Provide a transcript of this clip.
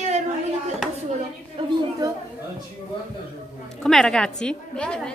Ero l'unico da solo. Ho vinto. Com'è, ragazzi? Bene, bene.